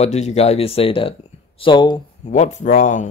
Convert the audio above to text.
What do you guys will say that? So what's wrong?